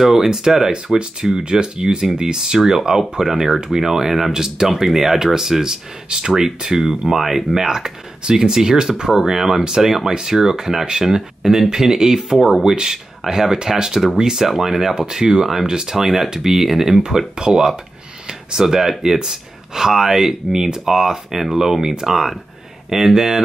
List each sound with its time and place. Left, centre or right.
0.0 s speech: centre
1.4 s speech: right
9.1 s speech: centre
15.0 s speech: right
16.3 s speech: centre
17.5 s speech: right
18.2 s a sound: right
18.7 s speech: centre